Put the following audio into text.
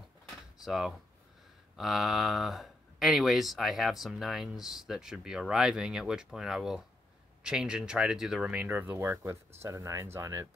So, anyways, I have some nines that should be arriving, at which point I will change and try to do the remainder of the work with a set of nines on it.